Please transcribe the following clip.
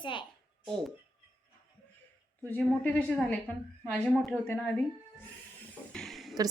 ओ, तुझे मोठे कसे झाले? पण माझे मोठे होते ना आधी. तर.